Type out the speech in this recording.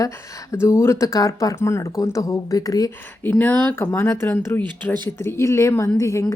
ದೂರತ್ತ car park ಮಾಡಿ ನಡ್ಕೊತ ಹೋಗ್ಬೇಕ್ರಿ. ಇನ್ನು ಕಮಾನ್ ಹತ್ರ ಅಂತೂ ಇಷ್ಟು ರಶ್ ಇತ್ತು ರೀ. ಇಲ್ಲೇ ಮಂದಿ ಹೆಂಗೆ.